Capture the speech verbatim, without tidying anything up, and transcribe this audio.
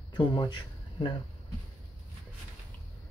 Too much, you know.